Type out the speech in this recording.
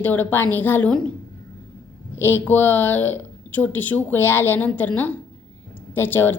तेवढं पाणी घालून एक छोटीशी उकळी आल्यानंतरनं त्याच्यावर.